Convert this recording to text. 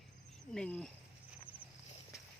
อีกหนึ่ง